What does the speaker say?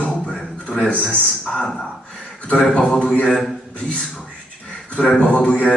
Dobrem, które zespala, które powoduje bliskość, które powoduje